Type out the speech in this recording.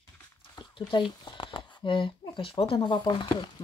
I tutaj jakaś woda nowa.